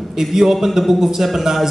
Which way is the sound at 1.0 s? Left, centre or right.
Centre.